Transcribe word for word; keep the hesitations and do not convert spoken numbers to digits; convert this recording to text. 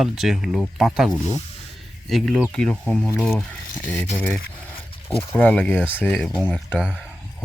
যে হলো পাতাগুলো, এগুলো কীরকম হলো এইভাবে কোকড়া লেগে আছে এবং একটা।